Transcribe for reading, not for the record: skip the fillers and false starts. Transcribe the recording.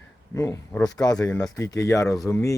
Ну, розказую, наскільки я розумію.